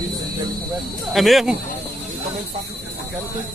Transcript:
É mesmo?